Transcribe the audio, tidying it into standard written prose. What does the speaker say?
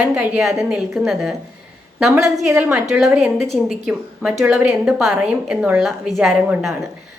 കഴിയാതെ നിൽക്കുന്നത് നമ്മളത് ചെയ്താൽ മറ്റുള്ളവർ എന്ത് ചിന്തിക്കും, മറ്റുള്ളവർ എന്ത് പറയും എന്നുള്ള വിചാരം കൊണ്ടാണ്.